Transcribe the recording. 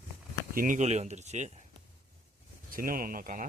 கின்னி கோழி வந்துருச்சு. சின்ன ஒன்று காணா.